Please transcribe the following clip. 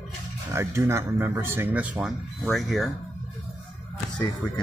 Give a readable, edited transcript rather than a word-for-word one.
I do not remember seeing this one right here. Let's see if we can.